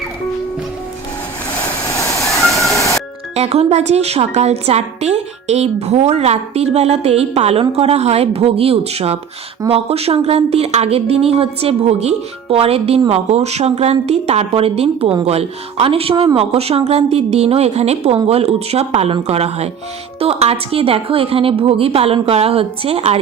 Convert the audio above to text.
এখন বাজে সকাল 4টে। এই ভোর রাত্রির বেলাতেই পালন করা হয় ভোগী উৎসব। মকর সংক্রান্তির আগের দিনই হচ্ছে ভোগী, পরের দিন মকর সংক্রান্তি, তারপরের দিন পোঙ্গল। অনেক সময় মকর সংক্রান্তির দিনও এখানে পোঙ্গল উৎসব পালন করা হয়। তো আজকে দেখো এখানে ভোগী পালন করা হচ্ছে। আর